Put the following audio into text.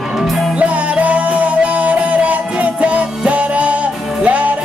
La da la da da da da da la.